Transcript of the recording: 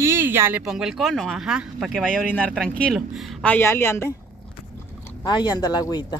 Y ya le pongo el cono, ajá, para que vaya a orinar tranquilo. Allá le anda. Ahí anda la agüita.